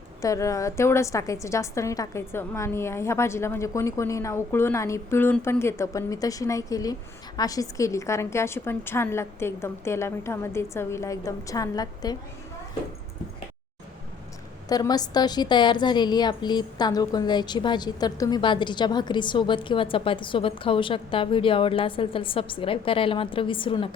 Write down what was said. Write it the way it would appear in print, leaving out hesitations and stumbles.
तर तेवढंच टाकायचं, जास्त नाही टाकायचं. आणि ह्या भाजीला म्हणजे कोणी कोणी ना उकळून आणि पिळून पण घेतं, पण मी तशी नाही केली, अशीच केली, कारण की अशी पण छान लागते एकदम तेला मिठामध्ये चवीला एकदम छान लागते. तर मस्त अशी तयार झालेली आपली तांदूळ कुंदळ्याची भाजी. तर तुम्ही बाजरीच्या भाकरीसोबत किंवा चपातीसोबत खाऊ शकता. व्हिडिओ आवडला असेल तर सबस्क्राईब करायला मात्र विसरू नका.